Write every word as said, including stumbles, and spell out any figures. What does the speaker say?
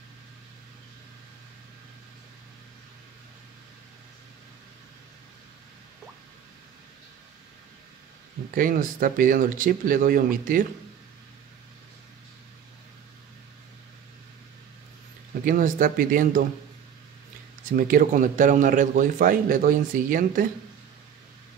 Ok, nos está pidiendo el chip, le doy omitir. Aquí nos está pidiendo si me quiero conectar a una red Wi-Fi, le doy en siguiente.